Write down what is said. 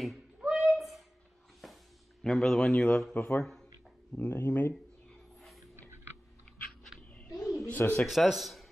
What? Remember the one you loved before that he made? Baby. So success.